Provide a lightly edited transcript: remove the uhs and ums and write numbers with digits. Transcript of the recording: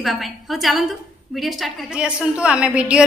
ପାଇଁ। ହଉ ଚାଲନ୍ତୁ, ଭିଡ଼ିଓ ଷ୍ଟାର୍ଟ କରିବା। ଆଜି ଆସନ୍ତୁ ଆମେ ଭିଡ଼ିଓ।